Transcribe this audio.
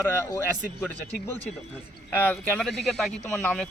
ও achieve করেছে, ঠিক বলছি তো? ক্যামেরার দিকে তাকিয়ে তোমার নাম।